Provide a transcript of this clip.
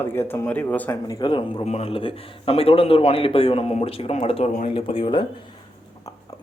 அதுக்கேற்ற மாதிரி விவசாயம் பண்ணிக்கிறது ரொம்ப ரொம்ப நல்லது. நம்ம இதோட இந்த ஒரு வானிலை பதிவை நம்ம முடிச்சுக்கிறோம். அடுத்த ஒரு வானிலை பதிவில்.